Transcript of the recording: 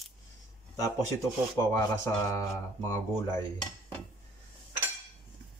Tapos ito po para sa mga gulay.